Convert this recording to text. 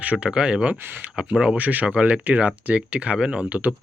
100 টাকা। এবং আপনারা অবশ্যই সকালে একটি, রাত্রে একটি খাবেন অন্তত।